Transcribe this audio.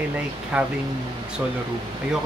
I like having solo room. Ayoko.